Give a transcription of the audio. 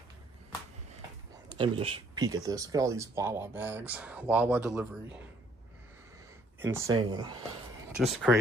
Let me just peek at this. Look at all these Wawa bags. Wawa delivery. Insane. Just crazy.